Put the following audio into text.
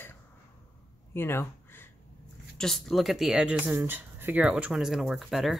You know, just look at the edges and figure out which one is going to work better.